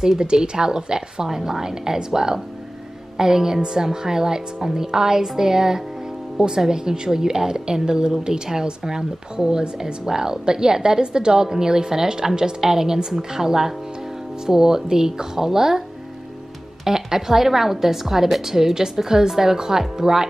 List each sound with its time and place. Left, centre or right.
0.2 s a woman's voice: centre
16.8 s a woman's voice: centre